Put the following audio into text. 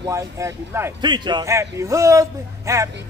Wife, happy life. Teacher. Happy husband, happy.